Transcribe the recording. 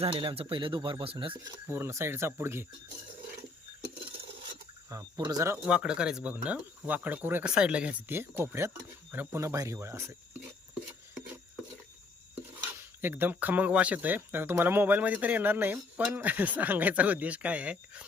झालेलं आमचं पहिलं दुपारपासूनच. पूर्ण साईडचा चापूड घे. हां, पूर्ण जरा वाकडं करायचं बघ ना, वाकडं करून एका साईडला घ्यायचं ते कोपऱ्यात आणि पुन्हा बाहेर हिवाळ असं. एकदम खमंग वास येतोय. आता तुम्हाला मोबाईलमध्ये तर येणार नाही, पण सांगायचा उद्देश काय आहे.